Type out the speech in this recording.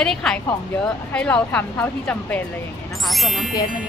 ไม่ได้ขายของเยอะให้เราทำเท่าที่จำเป็นอะไรอย่างเงี้ยนะคะ ส่วนน้องเกดวันนี้